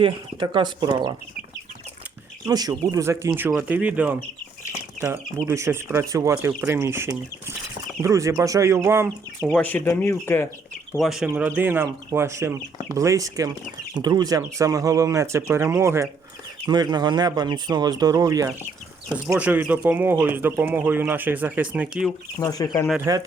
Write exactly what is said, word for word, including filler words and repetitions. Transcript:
Така справа. Ну що, буду закінчувати відео та буду щось працювати в приміщенні. Друзі, бажаю вам у ваші домівки, вашим родинам, вашим близьким, друзям. Саме головне — це перемоги, мирного неба, міцного здоров'я. З Божою допомогою, з допомогою наших захисників, наших енергетиків.